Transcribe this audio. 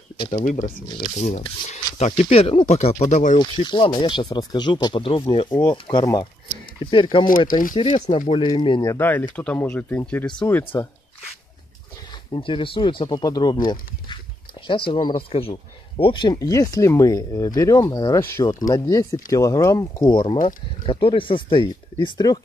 Это выбросим, это не надо. Так, теперь, ну пока подавай общий план, а я сейчас расскажу поподробнее о кормах. Теперь, кому это интересно более-менее, да, или кто-то может интересуется поподробнее. Сейчас я вам расскажу. В общем, если мы берем расчет на 10 килограмм корма, который состоит из 3